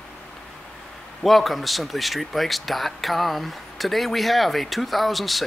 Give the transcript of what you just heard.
Welcome to simplystreetbikes.com. Today we have a 2006